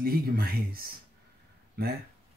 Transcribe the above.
League, mas, né?